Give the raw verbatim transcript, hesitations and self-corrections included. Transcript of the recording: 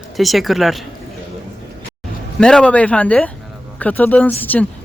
Teşekkürler. Merhaba beyefendi. Merhaba. Katıldığınız için.